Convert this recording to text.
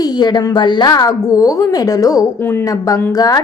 ఇయ్యడం వల్ల ఆ గోవు మెడలో ఉన్న బంగారు.